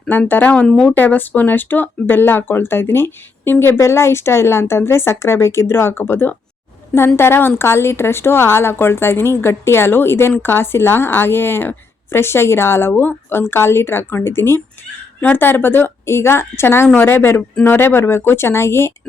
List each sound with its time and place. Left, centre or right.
0.1 s speech: left